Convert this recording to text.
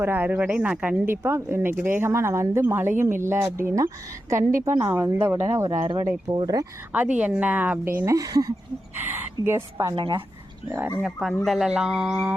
ஒரு அறுவடை நான் கண்டிப்பாக இன்றைக்கி வேகமாக நான் வந்து மழையும் இல்லை அப்படின்னா கண்டிப்பாக நான் வந்த உடனே ஒரு அறுவடை போடுறேன். அது என்ன அப்படின்னு கெஸ் பண்ணுங்கள். பாருங்க, பந்தலெல்லாம்.